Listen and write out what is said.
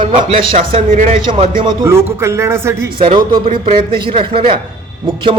आपल्या शासन निर्णयाच्या माध्यमातून लोककल्याणासाठी सर्वतोपरी प्रयत्नशील असणाऱ्या मुख्यमंत्री.